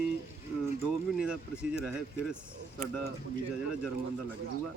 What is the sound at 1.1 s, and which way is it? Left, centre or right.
Speech, centre.